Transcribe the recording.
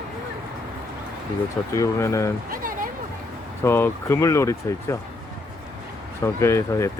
그리고 저쪽에 보면은 저 그물놀이터 있죠? 저기에서.